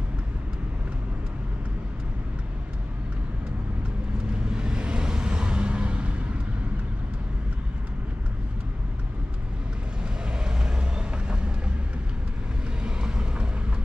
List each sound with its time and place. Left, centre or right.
4.3 s vehicle: centre
10.4 s vehicle: centre
12.8 s vehicle: right